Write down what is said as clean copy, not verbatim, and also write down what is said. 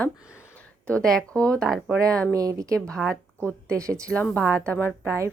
তো দেখো তারপরে আমি এইদিকে ভাত করতে এসেছিলাম, ভাত আমার প্রায়।